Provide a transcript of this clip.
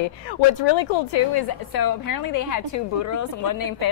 What's really cool too is, so apparently they had two burros, one named